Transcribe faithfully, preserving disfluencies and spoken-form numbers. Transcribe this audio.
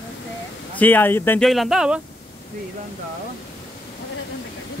Sí, ahí tendió y la andaba. Sí, la andaba.